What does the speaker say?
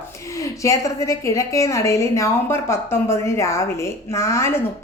ക്ഷേത്രത്തിലെ കിഴക്കേ നടയിൽ നവംബർ 19-ന് രാവിലെ 4:30.